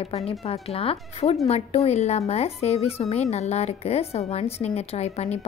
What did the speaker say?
பண்ணி பார்க்கலாம். ஃபுட் மட்டும் இல்லாமல் சர்வீஸுமே நல்லாயிருக்கு. ஸோ ஒன்ஸ் நீங்கள் ட்ரை பண்ணி.